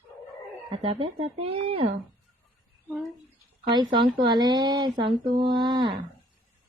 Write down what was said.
อ่ะจับเร็วจับเร็ว ขออีกสองตัวเลยสองตัว